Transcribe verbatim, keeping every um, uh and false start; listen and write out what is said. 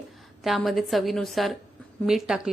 त्यामध्ये चवीनुसार मीठ टाकले.